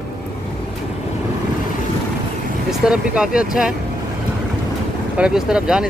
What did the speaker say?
इस तरफ भी काफ़ी अच्छा है, पर अभी इस तरफ जा नहीं।